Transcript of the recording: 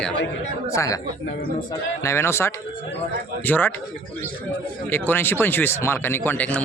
सांगा. 9960087925. मालकांनी कॉन्टॅक्ट.